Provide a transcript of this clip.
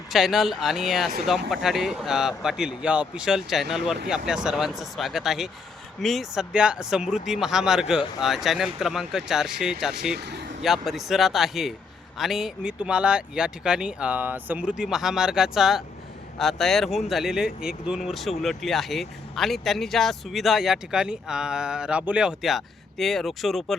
Channel आणि सुदाम पठाडे पाटील या official चॅनलवरती आपल्या सर्वांचं स्वागत आहे. मी सध्या समृद्धी महामार्ग चॅनल क्रमांक 400 401 या परिसरात आहे आणि मी तुम्हाला या ठिकाणी समृद्धी महामार्गाचा तयार होऊन झालेले 1-2 वर्ष उलटले आहे आणि त्यांनी ज्या सुविधा या ठिकाणी राबवल्या होत्या ते वृक्षारोपण.